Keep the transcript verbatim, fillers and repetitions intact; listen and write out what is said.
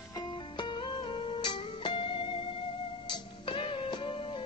(no speech)